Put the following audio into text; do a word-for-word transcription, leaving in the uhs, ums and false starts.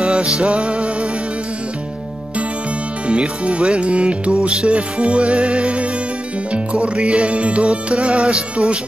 Casa. Mi juventud se fue corriendo tras tus.